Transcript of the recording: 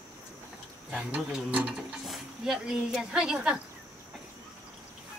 राम्रो नुन चाहिँ। Ya, li ya, ha, ya ka.